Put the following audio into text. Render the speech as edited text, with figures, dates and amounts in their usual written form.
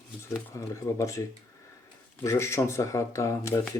Zwykła, ale chyba bardziej wrzeszcząca chata Betty.